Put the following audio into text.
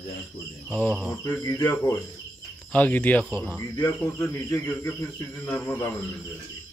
ओहो। और फिर गिदिया खो है। हाँ, गिदिया खो, हाँ। गिदिया खो से नीचे गिर के फिर सीधी नर्मदा में मिल जाती है।